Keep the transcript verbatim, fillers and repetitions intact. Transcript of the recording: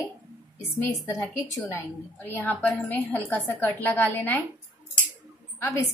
इसमें इस तरह के चून आएंगे और यहाँ पर हमें हल्का सा कट लगा लेना है। अब इस।